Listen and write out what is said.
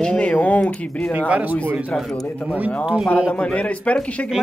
De neon que brilha na Tem várias luz cores, mano. ultravioleta, mano. É uma parada maneira. Louco, velho. Espero que chegue mais.